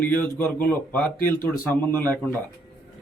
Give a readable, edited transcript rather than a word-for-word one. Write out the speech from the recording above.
నియోజకవర్గంలో పార్టీలతో సంబంధం లేకుండా.